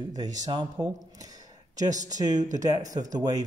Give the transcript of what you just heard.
The sample just to the depth of the wave.